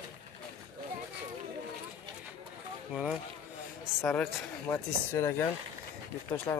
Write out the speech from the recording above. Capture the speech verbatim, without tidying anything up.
Mana sariq Matiz so'ragan yurtdoshlar.